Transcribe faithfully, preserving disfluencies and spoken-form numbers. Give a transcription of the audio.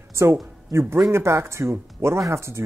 So you bring it back to, what do I have to do?